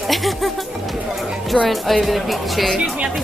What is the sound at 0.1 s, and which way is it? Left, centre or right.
Speech, centre.